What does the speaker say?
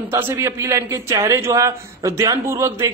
जनता से भी अपील है, इनके चेहरे जो है ध्यानपूर्वक देख।